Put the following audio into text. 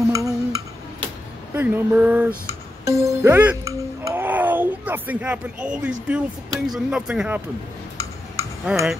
Come on. Big numbers. Get it? Oh, nothing happened. All these beautiful things and nothing happened. All right.